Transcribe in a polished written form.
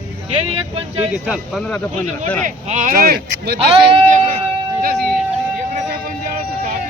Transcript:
ठीक आहे, चल, 15 तर 15, चला. अरे, मग 1 रुपया पण द्यावा तू.